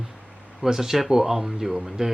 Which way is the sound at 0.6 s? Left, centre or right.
Centre.